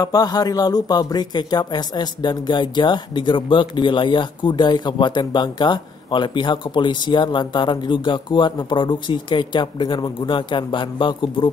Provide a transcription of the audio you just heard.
Beberapa hari lalu pabrik kecap SS dan Gajah digerebek di wilayah Kudai, Kabupaten Bangka oleh pihak kepolisian lantaran diduga kuat memproduksi kecap dengan menggunakan bahan baku berupa